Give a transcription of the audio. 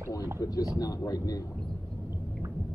Point, but just not right now.